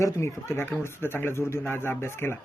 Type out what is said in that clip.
जर तुम्ही फक्त व्याकरणावर सुद्धा चांगला जोर देऊन आज अभ्यास केला.